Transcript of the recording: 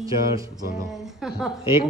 Cheers बोलो। एक।